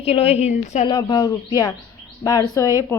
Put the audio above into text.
Kilo હિલસાના ભાવ રૂપિયા 1200એ.